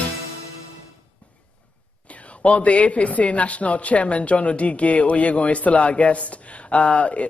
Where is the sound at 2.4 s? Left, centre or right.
Left.